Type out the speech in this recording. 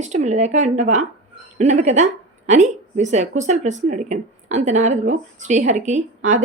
ఇష్టం లేక ఉన్నవి కదా అని కుశల ప్రశ్నలు అడిగాను. అంత నారదుడు శ్రీహరికి.